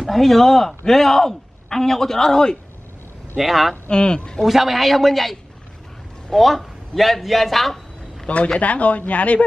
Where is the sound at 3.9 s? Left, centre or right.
Left.